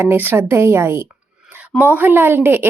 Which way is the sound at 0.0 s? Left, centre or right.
Right.